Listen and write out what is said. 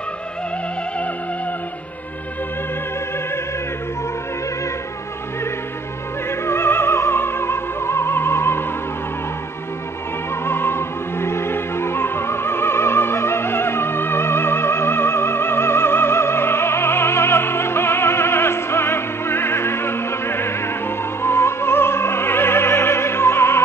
(no speech)